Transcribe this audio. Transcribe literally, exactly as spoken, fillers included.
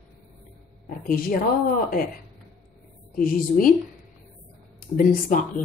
راه كيجي رائع، كيجي زوين. بالنسبة.